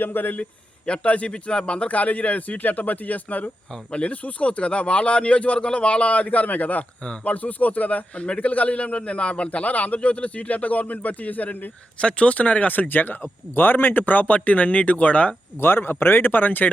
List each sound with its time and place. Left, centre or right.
0.0 s speech: left
0.9 s a man's voice: left
1.9 s a man's voice: left
7.0 s speech: left
7.3 s a man's voice: left
11.9 s a man's voice: left
15.6 s speech: left